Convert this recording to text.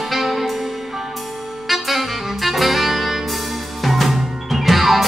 (no speech)